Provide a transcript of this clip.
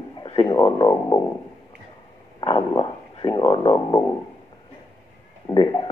Sing ana mung Allah, sing ana mung ndek.